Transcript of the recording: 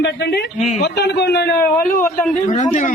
పెట్టండి, వద్దనుకున్న వాళ్ళు వద్దండి.